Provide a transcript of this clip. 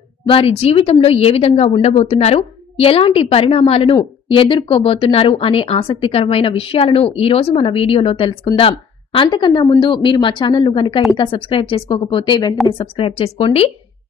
వారి జీవితంలో ఏ విధంగా ఉండబోతున్నారు, ఎలాంటి పరిణామాలను ఎదుర్కోబోతున్నారు అనే ఆసక్తికరమైన విషయాలను ఈ రోజు మన వీడియోలో తెలుసుకుందాం. అంతకన్నా ముందు మీరు మా ఛానల్ను గనుక ఇంకా సబ్స్క్రైబ్ చేసుకోకపోతే వెంటనే సబ్స్క్రైబ్ చేసుకోండి.